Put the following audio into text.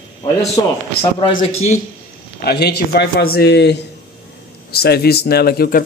Olha só, essa Bros aqui, a gente vai fazer o serviço nela aqui. Eu quero